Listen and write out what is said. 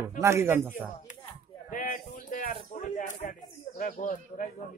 নাকি গান চাচা?